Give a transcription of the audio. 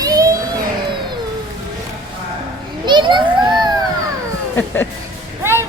Little.